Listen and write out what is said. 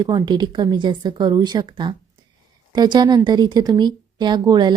Quantity कमी जास्त करू शकता. त्याच्यानंतर इथे तुम्ही त्या गोळ्याला.